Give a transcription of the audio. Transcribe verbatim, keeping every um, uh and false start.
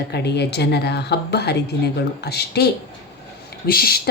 ಕಡೆಯ ಜನರ ಹಬ್ಬ ಹರಿದಿನಗಳು ಅಷ್ಟೇ ವಿಶಿಷ್ಟ.